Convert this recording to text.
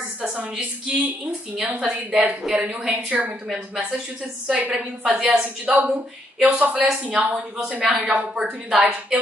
Estação de esqui, enfim, eu não fazia ideia do que era New Hampshire, muito menos Massachusetts, isso aí pra mim não fazia sentido algum. Eu só falei assim, aonde você me arranjar uma oportunidade, eu